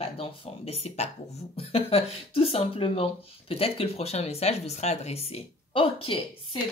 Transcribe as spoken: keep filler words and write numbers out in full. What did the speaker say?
Pas d'enfant, mais c'est pas pour vous. Tout simplement. Peut-être que le prochain message vous sera adressé. Ok, c'est